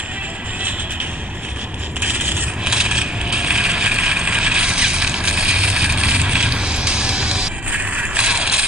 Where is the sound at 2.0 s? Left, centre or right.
Right.